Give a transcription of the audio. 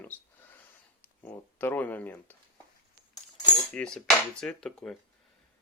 Вот. Второй момент. Вот есть аппендицит такой.